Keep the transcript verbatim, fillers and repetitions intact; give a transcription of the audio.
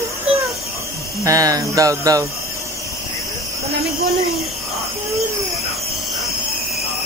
হ্যাঁ, দাও দাও। আমি গোনু।